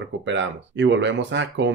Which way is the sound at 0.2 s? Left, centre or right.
Right.